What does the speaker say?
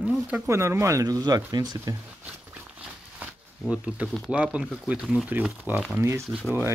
Ну, такой нормальный рюкзак, в принципе. Вот тут такой клапан какой-то внутри, вот клапан есть, закрывает.